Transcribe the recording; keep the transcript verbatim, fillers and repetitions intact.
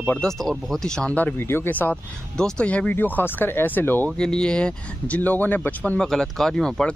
ज़बरदस्त और बहुत ही शानदार वीडियो के साथ। दोस्तों, यह वीडियो खासकर ऐसे लोगों के लिए है जिन लोगों ने बचपन में गलत कार्यों में पढ़।